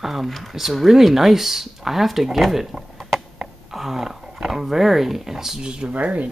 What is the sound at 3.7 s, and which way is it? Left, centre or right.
Speech, centre.